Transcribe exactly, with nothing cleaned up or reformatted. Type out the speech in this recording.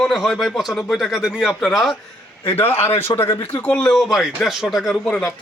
মনে হয় ভাই পঁচানব্বই টাকা দিয়ে নিয়ে আপনারা এটা আড়াইশো টাকা বিক্রি করলেও ভাই দেড়শো টাকার উপরে লাভ।